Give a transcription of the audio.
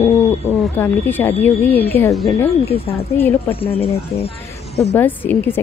वो कामनी की शादी हो गई, इनके हस्बैंड है, उनके साथ है, ये लोग पटना में रहते हैं। तो बस इनकी।